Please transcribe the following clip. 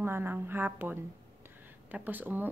Na ng hapon. Tapos